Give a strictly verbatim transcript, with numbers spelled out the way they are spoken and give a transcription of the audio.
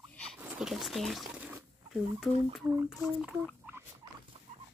Sneak upstairs. Boom, boom, boom, boom, boom.